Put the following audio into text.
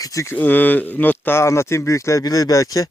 Küçük not daha anlatayım. Büyükler bilir belki.